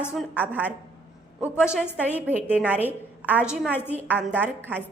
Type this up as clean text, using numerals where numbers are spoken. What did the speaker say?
आभार. उपोषणस्थळी भेट देणारे आजी माजी आमदार, खासदार.